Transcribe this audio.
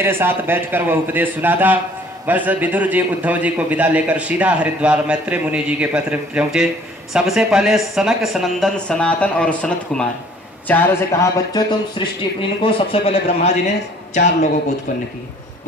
मेरे साथ बैठकर वह उपदेश सुना था। बस विदुर जी उद्धव जी को विदा लेकर सीधा हरिद्वार मैत्रेय मुनि जी के पत्र पहुंचे। सबसे पहले सनक, सनंदन, सनातन और सनत कुमार, चारों से कहा बच्चों तुम सृष्टि, इनको सबसे पहले ब्रह्मा जी ने चार लोगों को उत्पन्न किए।